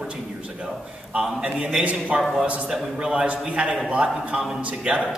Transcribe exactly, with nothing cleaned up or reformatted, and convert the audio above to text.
fourteen years ago. Um, and the amazing part was is that we realized we had a lot in common together.